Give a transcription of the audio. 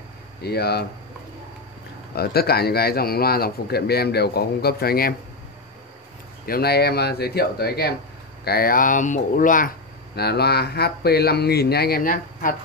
Thì tất cả những cái dòng loa, dòng phụ kiện bên em đều có cung cấp cho anh em. Thì hôm nay em giới thiệu tới anh em cái mẫu loa là loa HP 5000 nha anh em nhé. HP.